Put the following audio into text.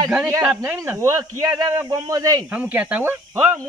ગણેશ સાહેબ નહીં ને? ઓ કિયા જાવે ગોમમાં જઈને. હમ કહેતા હો. હો.